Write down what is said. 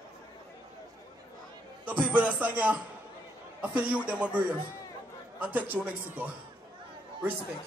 The people that sang here, I feel you them are brave and take you to Mexico. Respect.